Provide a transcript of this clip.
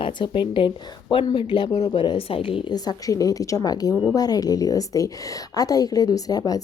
माझं पेंडंट पण म्हटल्याबरोबर सायली साक्षीने तिच्या मागे येऊन उभा राहिलेली असते. आता इकडे दुसऱ्या बाजू.